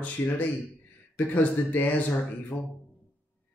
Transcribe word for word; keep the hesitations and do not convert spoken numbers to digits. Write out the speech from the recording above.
Opportunity, because the days are evil.